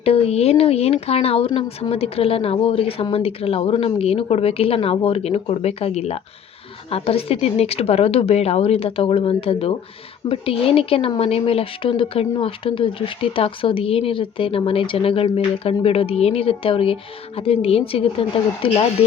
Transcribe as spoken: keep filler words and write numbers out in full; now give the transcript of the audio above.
ಏನು ಏನು ಕಾರಣ? ಅವ್ರು ನಮ್ಗೆ ಸಂಬಂಧಿಕರಲ್ಲ, ನಾವು ಅವರಿಗೆ ಸಂಬಂಧಿಕರಲ್ಲ. ಅವರು ನಮಗೇನು ಕೊಡಬೇಕಿಲ್ಲ, ನಾವು ಅವ್ರಿಗೇನು ಕೊಡಬೇಕಾಗಿಲ್ಲ. ಆ ಪರಿಸ್ಥಿತಿ ನೆಕ್ಸ್ಟ್ ಬರೋದು ಬೇಡ ಅವರಿಂದ ತಗೊಳ್ಳುವಂಥದ್ದು. ಬಟ್ ಏನಕ್ಕೆ ನಮ್ಮ ಮನೆ ಮೇಲೆ ಅಷ್ಟೊಂದು ಕಣ್ಣು, ಅಷ್ಟೊಂದು ದೃಷ್ಟಿ ತಾಕ್ಸೋದು ಏನಿರುತ್ತೆ? ನಮ್ಮ ಮನೆ ಜನಗಳ ಮೇಲೆ ಕಣ್ಣು ಬಿಡೋದು ಏನಿರುತ್ತೆ ಅವ್ರಿಗೆ? ಅದರಿಂದ ಏನು ಸಿಗುತ್ತೆ ಅಂತ ಗೊತ್ತಿಲ್ಲ.